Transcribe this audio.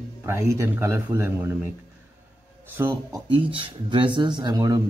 Bright and colorful I'm going to make. So each dresses I'm going to